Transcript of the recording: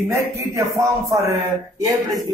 Make it a form for a plus b.